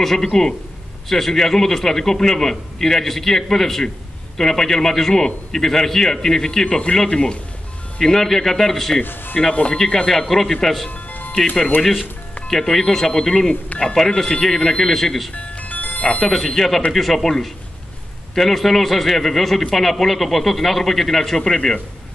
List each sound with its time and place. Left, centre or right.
0.0 s a man's voice: centre
7.1 s speech: left
8.0 s a man's voice: centre
9.0 s speech: left
9.5 s speech: left
10.0 s a man's voice: centre
10.9 s music: left
11.8 s a man's voice: centre
15.3 s music: left
16.3 s speech: centre